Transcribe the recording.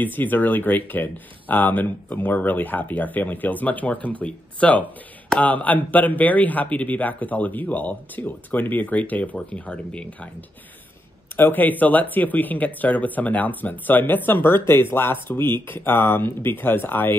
He's a really great kid, and we're really happy. Our family feels much more complete. So, I'm very happy to be back with all of you all, too. It's going to be a great day of working hard and being kind. Okay, so let's see if we can get started with some announcements. So I missed some birthdays last week because I